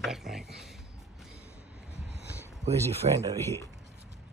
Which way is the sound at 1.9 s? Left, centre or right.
Right.